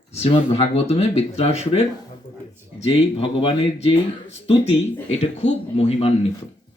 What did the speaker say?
শ্রীমদ্ ভাগবতমে বৃত্রাসুরের যেই ভগবানের যেই স্তুতি, এটা খুব মহিমান্বিত।